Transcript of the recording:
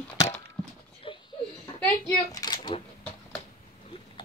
Thank you.